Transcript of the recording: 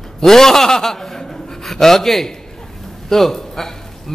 Wah. Oke. Tuh.